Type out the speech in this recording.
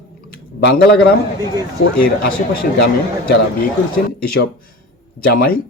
বাঙ্গালা গ্রাম ও এর আশেপাশের গ্রামে যারা বিয়ে করেছেন এসব জামাই।